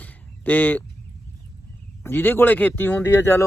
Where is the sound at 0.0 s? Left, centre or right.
Left.